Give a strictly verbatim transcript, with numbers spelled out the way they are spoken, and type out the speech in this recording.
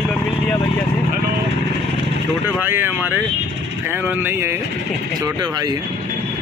मैं मिल लिया भैया से। हेलो, छोटे भाई हैं हमारे, फैन वैन नहीं है, छोटे भाई हैं।